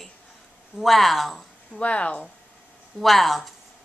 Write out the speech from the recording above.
Well. Well. Wealth.